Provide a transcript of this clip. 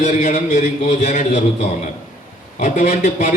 జరిగాడని మీరు ఇంకో జానెడు జరుగుతూ ఉన్నారు. అటువంటి.